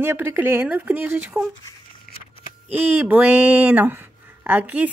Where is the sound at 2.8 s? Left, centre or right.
Right.